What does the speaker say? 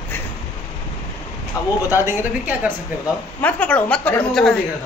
अब वो बता देंगे तो फिर क्या कर सकते हैं बताओ। मत पकड़ो, मत पकड़ो। वो देख रहा था।